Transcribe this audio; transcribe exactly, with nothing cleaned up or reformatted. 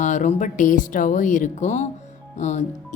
ரொம்ப டேஸ்ட்டாகவும் இருக்கும்.